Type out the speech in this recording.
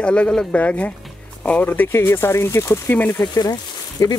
अलग अलग बैग हैं और देखिए ये सारी इनकी खुद की मैन्युफैक्चर है। ये भी।